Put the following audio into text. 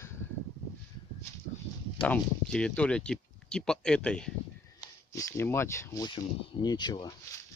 Там территория типа этой. И снимать, в общем, нечего.